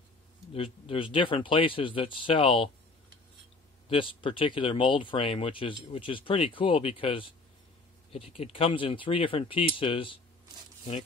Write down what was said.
There's different places that sell this particular mold frame, which is pretty cool because it comes in three different pieces, and it